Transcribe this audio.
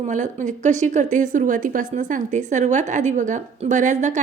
तुम्हाला म्हणजे कशी करते हे सुरुवातीपासून सांगते. सर्वात आधी बघा, बऱ्याचदा काय